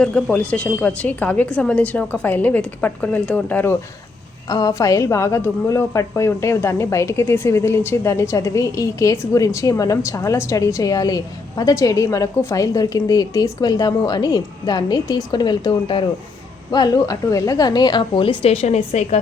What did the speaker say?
దుర్గం police స్టేషన్కి వచ్చి కావ్యకు సంబంధించిన ఒక ఫైల్ని వెతికి పట్టుకొని వెళ్తూ ఉంటారు. ఆ ఫైల్ బాగా దుమ్ములో పడిపోయి ఉంటే దాన్ని బయటికి తీసి విదిలించి దాన్ని చదివి, ఈ కేసు గురించి మనం చాలా స్టడీ చేయాలి, పద చేడి, మనకు ఫైల్ దొరికింది, తీసుకువెళ్దాము అని దాన్ని తీసుకుని వెళ్తూ ఉంటారు. వాళ్ళు అటు వెళ్ళగానే ఆ police station SI.